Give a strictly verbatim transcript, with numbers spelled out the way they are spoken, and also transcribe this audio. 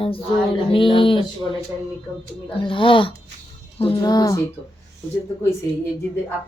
জালিমিন। আল্লাহ আল্লাহ। হুজুর তো কইছে এই যে।